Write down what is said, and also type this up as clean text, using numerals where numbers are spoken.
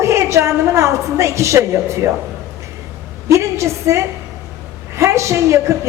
Heyecanımın altında iki şey yatıyor. Birincisi, her şeyi yakıp